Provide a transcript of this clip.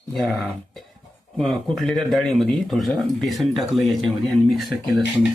या कुटलेल्या डाळीमध्ये थोडंसं बेसन टाकलं याच्यामध्ये आणि मिक्स केलं.